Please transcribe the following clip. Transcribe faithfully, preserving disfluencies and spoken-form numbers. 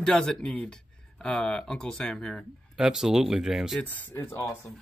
Doesn't need uh, Uncle Sam here? Absolutely, James. It's it's awesome.